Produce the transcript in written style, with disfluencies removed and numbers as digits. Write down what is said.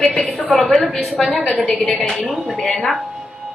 Keripik itu kalau gue lebih sukanya agak gede-gede kayak gini, lebih enak.